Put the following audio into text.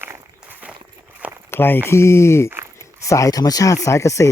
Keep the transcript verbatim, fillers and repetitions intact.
ใครที่ สายธรรมชาติสายเกษตร